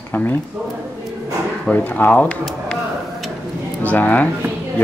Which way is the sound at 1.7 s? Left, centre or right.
Left.